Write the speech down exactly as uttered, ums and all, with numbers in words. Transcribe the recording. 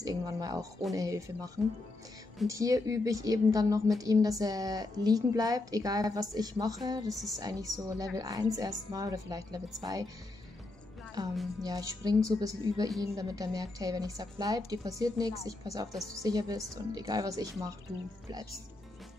Irgendwann mal auch ohne Hilfe machen. Und hier übe ich eben dann noch mit ihm, dass er liegen bleibt, egal was ich mache. Das ist eigentlich so Level eins erstmal oder vielleicht Level zwei. Ähm, ja, ich springe so ein bisschen über ihn, damit er merkt, hey, wenn ich sag, bleib, dir passiert nichts, ich passe auf, dass du sicher bist und egal was ich mache, du bleibst.